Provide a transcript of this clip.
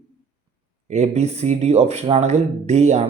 ABCD option ആണെങ്കിൽ D ആണ്.